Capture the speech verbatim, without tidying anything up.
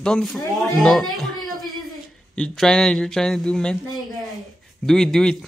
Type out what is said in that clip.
Don't no. You try, you trying to do, man. Do it, do it.